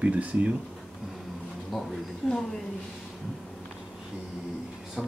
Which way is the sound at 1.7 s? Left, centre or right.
Centre.